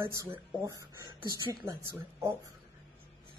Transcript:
Lights were off. The street lights were off.